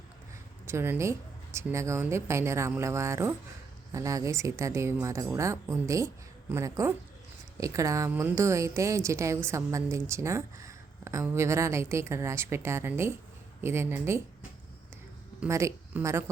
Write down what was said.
చూడండి, చిన్నగా ఉంది. పైన రాముల వారు, అలాగే సీతాదేవి మాత కూడా ఉంది మనకు. ఇక్కడ ముందు అయితే జటాయువుకు సంబంధించిన వివరాలు అయితే ఇక్కడ రాసి పెట్టారండి. ఇదేనండి. మరి మరొక.